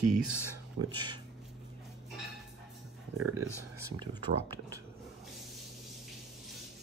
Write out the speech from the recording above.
Piece, which, there it is. I seem to have dropped it.